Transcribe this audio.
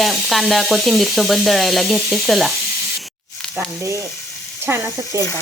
कांदा कोथिंबीरसोबत दळायला घेते. चला, कांदे छान असं तेल.